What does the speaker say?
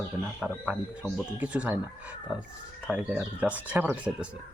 না, তার বাড়ি সম্পত্তি কিছু চায় না, তার আর জাস্ট সেপারেট চাইতেছে।